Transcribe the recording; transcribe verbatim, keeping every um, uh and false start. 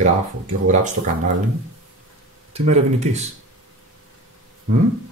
Γράφω και έχω γράψει στο κανάλι μου ότι είμαι ερευνητής. Μ;